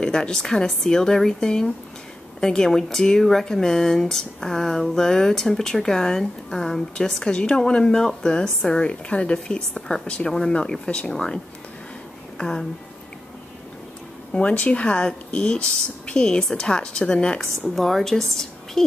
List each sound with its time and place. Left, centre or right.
0.0 s speech: centre
14.5 s speech: left; by 18.9 s centre